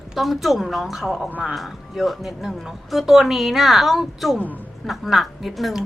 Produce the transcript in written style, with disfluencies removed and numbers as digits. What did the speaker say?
ต้องจุ่มน้องเขาออกมาเยอะนิดนึงเนาะคือตัวนี้เนี่ยต้องจุ่มหนักๆนิดนึง